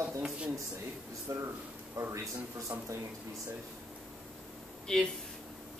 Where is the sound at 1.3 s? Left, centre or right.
Right.